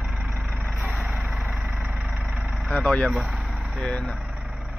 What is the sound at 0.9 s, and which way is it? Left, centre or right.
Vehicle, centre.